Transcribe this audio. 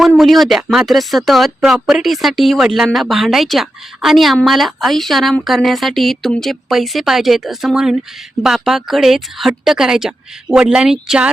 दोन मुली होत्या, मात्र सतत प्रॉपर्टीसाठी वडिलांना भांडायच्या आणि आम्हाला ऐश आराम करण्यासाठी तुमचे पैसे पाहिजेत असं म्हणून बापाकडेच हट्ट करायच्या. वडिलांनी 4.